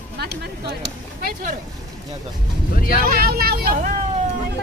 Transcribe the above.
माथि माथि खै छोरो? यहाँ छ।